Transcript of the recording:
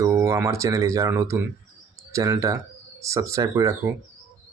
তো আমার চ্যানেলে যারা নতুন, চ্যানেলটা সাবস্ক্রাইব করে রাখো।